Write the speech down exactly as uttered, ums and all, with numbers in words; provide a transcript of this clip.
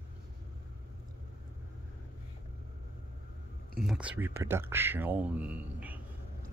Looks reproduction.